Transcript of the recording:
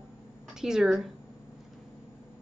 teaser.